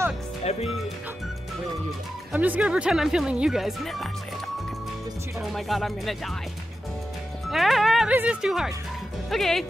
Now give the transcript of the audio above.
Everywhere you look. I'm just going to pretend I'm filming you guys. And there's actually a dog. There's two dogs. Oh my god, I'm going to die. This is too hard. Okay.